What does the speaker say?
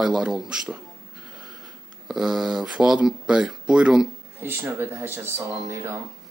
Ayları olmuşdu. Fuad bəy, buyurun. İlk növbədə hər kəsi salamlayıram.